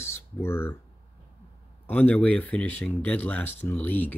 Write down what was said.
Were on their way to finishing dead last in the league.